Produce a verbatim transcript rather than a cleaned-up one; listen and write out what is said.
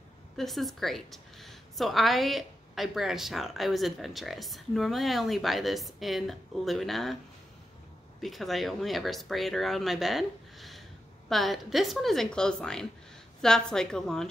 This is great. So I, I branched out. I was adventurous. Normally I only buy this in Luna because I only ever spray it around my bed. But this one is in Clothesline. So that's like a laundry.